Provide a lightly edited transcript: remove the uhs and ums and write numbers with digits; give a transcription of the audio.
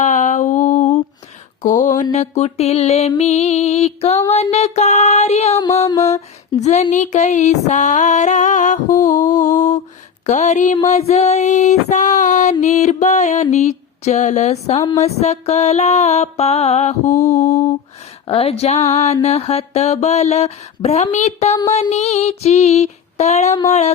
जाऊ. कोन कुटिल मी कवन कार्य मम जनी कैसा राहू. करी मजैसा निर्भय निश्चल सम सकला पाहू. अजान हतबल भ्रमित मनीची तळमळ.